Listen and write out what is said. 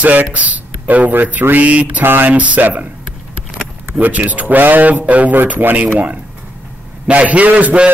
6 over 3 times 7, which is 12 over 21. Now here's where